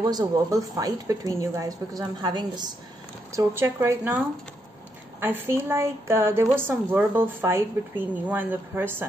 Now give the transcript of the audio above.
Was a verbal fight between you guys, because I'm having this throat check right now. I feel like there was some verbal fight between you and the person.